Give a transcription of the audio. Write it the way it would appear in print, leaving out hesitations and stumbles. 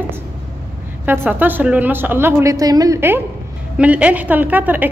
فيها 19 لون ما شاء الله، و les tailles من L حتى ل 4.